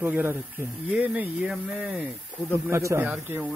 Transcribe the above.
वगैरह रखे हैं? ये नहीं, ये हमने खुद अपने जो तैयार किए हुए।